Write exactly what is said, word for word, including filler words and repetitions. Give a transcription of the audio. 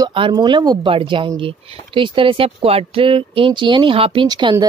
आर्मोल है वो बढ़ जाएंगे। तो इस तरह से आप क्वार्टर इंच यानी हाफ इंच के अंदर।